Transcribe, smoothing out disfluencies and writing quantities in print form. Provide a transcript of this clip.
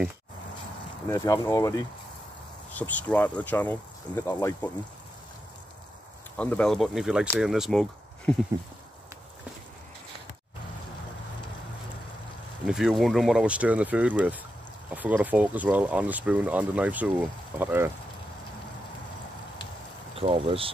And if you haven't already, subscribe to the channel and hit that like button and the bell button if you like seeing this mug. And if you're wondering what I was stirring the food with, I forgot a fork as well, and a spoon and a knife, so I had to carve this.